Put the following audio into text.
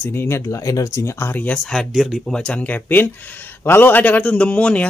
Sini ini adalah energinya Aries hadir di pembacaan Kevin. Lalu ada kartu The Moon ya.